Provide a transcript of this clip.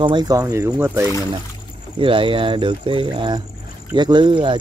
Có mấy con gì cũng có tiền rồi nè. Với lại được cái vét lưới.